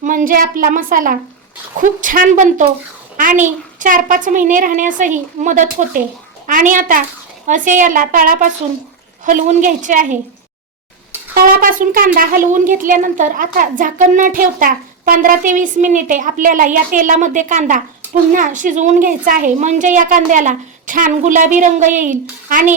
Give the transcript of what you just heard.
म्हणजे आपला मसाला खूप छान बनतो आणि 4-5 महिने राहण्यासही मदत होते. आणि आता असे याला तळापासून हलवून घ्यायचे आहे. तळापासून कांदा हलवून घेतल्यानंतर आता झाकण न ठेवता 15 ते 20 मिनिटे आपल्याला या तेलामध्ये कांदा पुन्हा शिजवून घ्यायचा आहे. म्हणजे या कांद्याला छान गुलाबी रंग येईल आणि.